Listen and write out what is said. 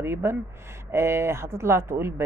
قريبا. هتطلع تقول.